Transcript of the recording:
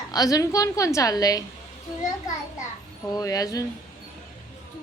अजून कोण कोण चाललंय? होय, अजून?